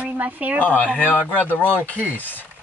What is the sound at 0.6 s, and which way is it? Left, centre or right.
Speech, left.